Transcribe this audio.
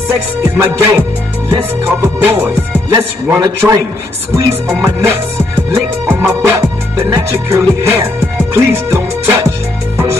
Sex is my game. Let's call the boys. Let's run a train. Squeeze on my nuts, lick on my butt. The natural curly hair. Please don't touch. First.